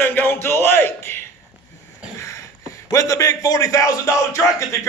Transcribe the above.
Done gone to the lake with the big $40,000 truck that they